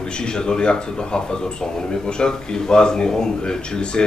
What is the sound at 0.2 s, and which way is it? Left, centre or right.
Speech, left.